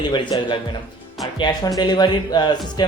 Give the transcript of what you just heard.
Delivery charge লাগবে না। আর cash on delivery system.